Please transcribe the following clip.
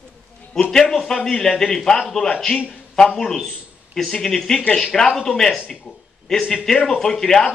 O termo família é derivado do latim famulus, que significa escravo doméstico. Este termo foi criado